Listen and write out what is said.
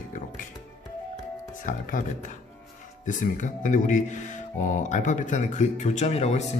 이렇게 4알파 베타 됐습니까? 근데 우리 알파 베타는 그 교점이라고 했으니까.